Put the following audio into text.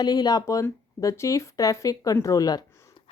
लिहिलं आपण? The chief traffic controller.